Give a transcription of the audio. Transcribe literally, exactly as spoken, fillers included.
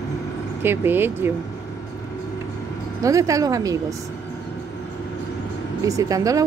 Qué bello. ¿Dónde están los amigos? Visitando la